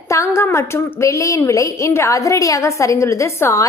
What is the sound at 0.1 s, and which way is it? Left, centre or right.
A woman's voice, left.